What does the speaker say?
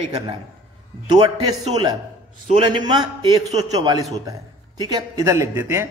करना है। 2 अट्ठे 16, 16 निम्मा 144 होता है, ठीक है। इधर लिख देते हैं।